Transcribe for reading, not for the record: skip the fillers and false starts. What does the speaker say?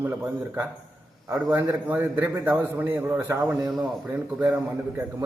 பதிஞ்சிருக்கா. அப்படி பதிஞ்சிருக்கும் போது திருப்பி தவசு பண்ணி எங்களோட சாபம் நீங்கணும் அப்படின்னு குபேரன் மன்னிப்பு கேட்கும்போது.